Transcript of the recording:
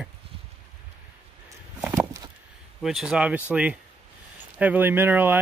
Which is obviously heavily mineralized.